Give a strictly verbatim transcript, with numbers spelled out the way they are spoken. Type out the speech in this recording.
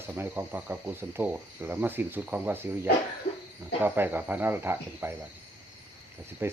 สมัยของพระกกุสันโธแล้วมาสิ้นสุดของพระสิริยะ ต่อไปกับพระนารถะขึ้นไปบัดนี้ ก็สิไป